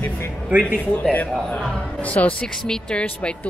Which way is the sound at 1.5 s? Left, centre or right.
Centre.